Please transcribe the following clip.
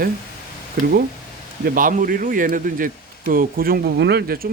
그리고 이제 마무리로 얘네도 이제 그 고정 부분을 이제 좀.